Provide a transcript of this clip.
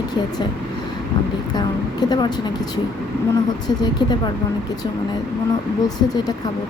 খেয়েছে আন্টি, কারণ খেতে পারছে না কিছুই। মনে হচ্ছে যে খেতে পারবে অনেক কিছু, মানে মনে বলছে যে এটা খাবো।